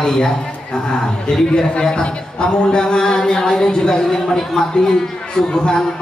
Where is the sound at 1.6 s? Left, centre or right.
Centre.